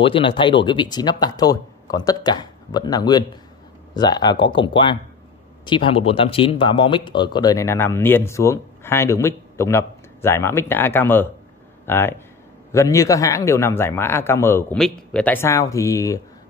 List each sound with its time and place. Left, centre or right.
0.0 s speech: centre